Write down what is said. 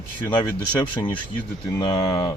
Навіть дешевше, ніж їздити на